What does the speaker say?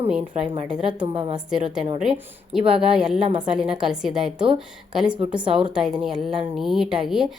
ಮೀನು ಫ್ರೈ ಮಾಡಿದ್ರೆ ತುಂಬ ಮಸ್ತ್ ಇರುತ್ತೆ ನೋಡಿರಿ. ಇವಾಗ ಎಲ್ಲ ಮಸಾಲೆನ ಕಲಸಿದ್ದಾಯಿತು. ಕಲಿಸ್ಬಿಟ್ಟು ಸವರ್ತಾ ಇದ್ದೀನಿ ಎಲ್ಲ ನೀಟಾಗಿ.